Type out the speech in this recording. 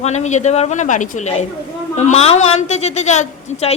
ওখানে আমি যেতে পারবো না, বাড়ি চলে আয়। তো মাও আনতে যেতে চাই।